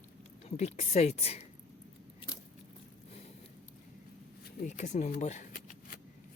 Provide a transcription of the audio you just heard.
Big size, एकच number.